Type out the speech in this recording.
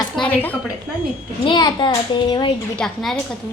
टाकणार आहे का? कपडे आहेत ना नीट. नाही, आता ते व्हाईट बी टाकणार आहे का तुम्ही?